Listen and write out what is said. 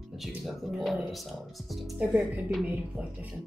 That you could have to pull out of their cellars and stuff. Their beer could be made of like different